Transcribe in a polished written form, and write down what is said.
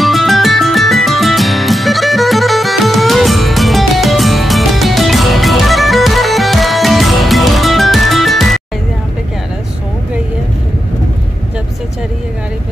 यहाँ पे क्यारा सो गई है, फिर जब से चढ़ी है गाड़ी पे।